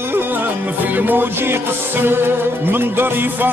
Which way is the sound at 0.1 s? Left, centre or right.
Right.